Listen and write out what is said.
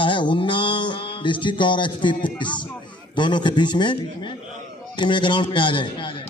है ऊना डिस्ट्रिक्ट और HP police दोनों के बीच में टीमें ग्राउंड में आ जाए।